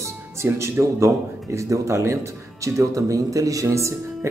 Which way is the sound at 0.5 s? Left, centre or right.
Right.